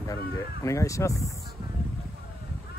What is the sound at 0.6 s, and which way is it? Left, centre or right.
Speech, centre.